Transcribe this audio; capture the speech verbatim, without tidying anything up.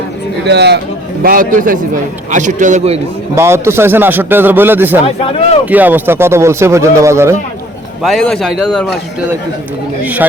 এটা বাহাত্তর চাইছি ভাই, আটষট্টি হাজার করে দিচ্ছি। বাহাত্তর চাইছেন, আটষট্টি হাজার বলে দিছেন। কি অবস্থা, কত বলছে পর্যন্ত বাজারে? ভাই, এগো ষাট হাজার বাষট্টি হাজার কিছু বুঝি নাই। ষাট।